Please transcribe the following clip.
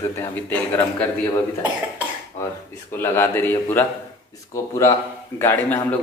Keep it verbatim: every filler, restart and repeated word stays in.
सकते हैं अभी तेल गरम कर दिए बबीता और इसको लगा दे रही है पूरा। इसको पूरा गाड़ी में हम लोग।